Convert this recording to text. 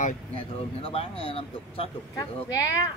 Ngày thường thì nó bán 50 60 triệu.